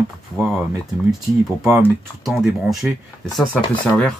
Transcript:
Pour pouvoir mettre multi, pour pas mettre tout le temps débranché. Et ça, ça peut servir.